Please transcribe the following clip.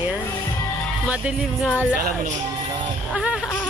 Ayan. Madilim nga lang. Alam mo naman.